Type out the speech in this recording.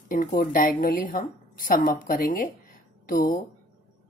इनको डायगोनली हम sum up करेंगे तो।